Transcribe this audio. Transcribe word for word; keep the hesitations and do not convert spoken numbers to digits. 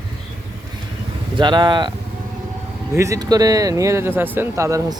যারা ভিজিট করে নিয়ে যেতে চাচ্ছেন তাদের হচ্ছে।